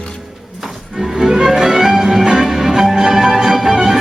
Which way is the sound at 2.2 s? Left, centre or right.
Right.